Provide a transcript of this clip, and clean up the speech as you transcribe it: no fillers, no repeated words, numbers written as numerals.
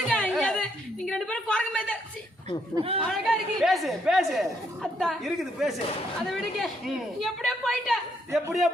நீங்க ரெண்டு பேரும் குரங்கு மாதிரி அழகா இருக்கீங்க. பேசு பேசு. அத்தா. இருக்குது பேசு. அதை விடுங்க. எப்படியோ போயிட்டேன். எப்படியோ.